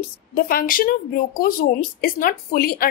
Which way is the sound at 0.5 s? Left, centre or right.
Left.